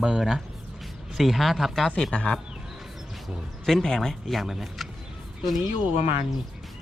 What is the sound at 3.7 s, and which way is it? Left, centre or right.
Speech, centre.